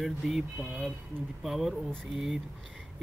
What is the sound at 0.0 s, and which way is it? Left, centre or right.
Speech, centre.